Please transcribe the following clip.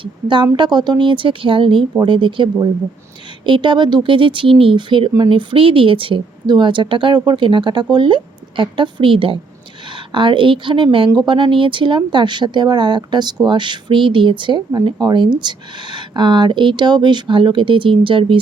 দামটা কত নিয়েছে খেয়াল নেই, পরে দেখে বলবো। এটা আবার 2 কেজি চিনি ফের মানে ফ্রি দিয়েছে, 2000 টাকার ওপর কেনাকাটা করলে একটা ফ্রি দেয়। আর এইখানে ম্যাঙ্গো পানা নিয়েছিলাম, তার সাথে আবার আর একটা স্কোয়াশ ফ্রি দিয়েছে, মানে অরেঞ্জ। আর এইটাও বেশ ভালো খেতে, জিঞ্জার।